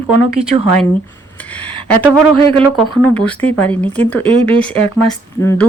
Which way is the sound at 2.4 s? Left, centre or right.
Centre.